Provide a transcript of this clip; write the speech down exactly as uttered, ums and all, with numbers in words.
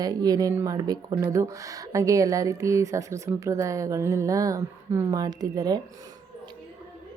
ಏನೇನು ಮಾಡಬೇಕು ಅನ್ನೋದು, ಹಾಗೆ ಎಲ್ಲ ರೀತಿ ಶಾಸ್ತ್ರ ಸಂಪ್ರದಾಯಗಳನ್ನೆಲ್ಲ ಮಾಡ್ತಿದ್ದಾರೆ.